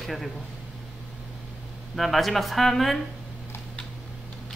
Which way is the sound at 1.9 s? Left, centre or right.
Centre.